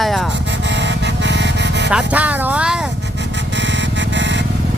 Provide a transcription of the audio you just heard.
อ่ะ สามช่าหน่อย